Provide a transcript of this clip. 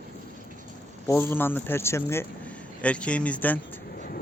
Bozdumanlı perçemli erkeğimizden.